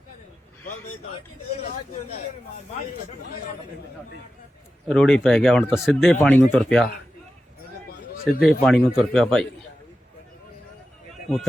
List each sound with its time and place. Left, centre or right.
1.5 s speech: left
4.9 s speech: centre
8.2 s speech: centre